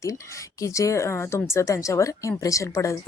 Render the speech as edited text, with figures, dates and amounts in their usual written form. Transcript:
की जे तुमचं त्यांच्यावर इम्प्रेशन पडेल.